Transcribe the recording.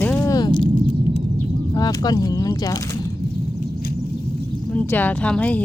เด้อ เพราะว่าก้อนหินมันจะทำให้